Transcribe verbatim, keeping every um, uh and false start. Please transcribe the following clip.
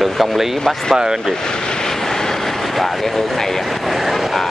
Đường Công Lý Pasteur anh chị. Và cái hướng này à,